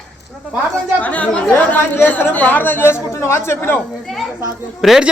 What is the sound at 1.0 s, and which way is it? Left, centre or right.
Speech, left.